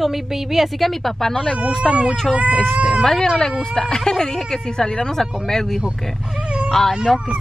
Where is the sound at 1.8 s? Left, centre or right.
Right.